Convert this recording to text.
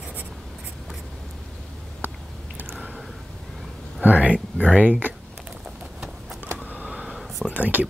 All right, Greg. Well, thank you.